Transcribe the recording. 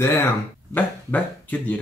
Damn. Beh, che dire.